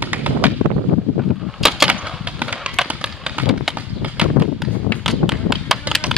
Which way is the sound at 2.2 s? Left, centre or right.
Right.